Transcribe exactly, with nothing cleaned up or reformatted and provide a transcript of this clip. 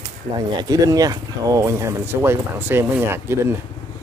Là nhà chữ Đinh nha. Ồ, nhà mình sẽ quay các bạn xem cái nhà chữ Đinh này.